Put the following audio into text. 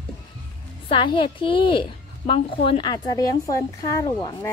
สาเหตุที่บางคนอาจจะเลี้ยงเฟิร์นข้าหลวง